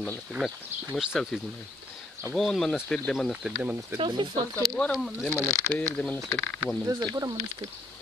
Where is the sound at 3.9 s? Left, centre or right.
Right.